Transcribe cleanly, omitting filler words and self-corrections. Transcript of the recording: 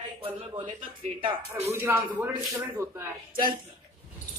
Equal में बोले तो थीटा। अरे गुरुजी आराम से बोले, डिस्टर्बेंस होता है। चल।